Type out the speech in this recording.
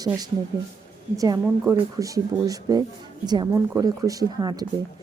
শ্বাস নেবে, যেমন করে খুশি বসবে, যেমন করে খুশি হাঁটবে।